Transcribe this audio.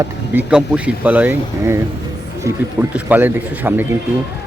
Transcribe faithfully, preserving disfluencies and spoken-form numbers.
বিক্রমপুর শিল্পালয়ে শিল্পী পরিতোষ পালের দেখছো সামনে কিন্তু।